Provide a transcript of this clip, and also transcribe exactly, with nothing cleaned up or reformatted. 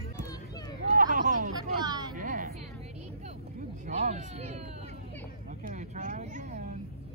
Whoa, good catch. Good job, Sue. Okay, try again.